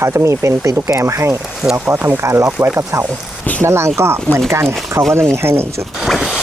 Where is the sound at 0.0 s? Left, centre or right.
Right.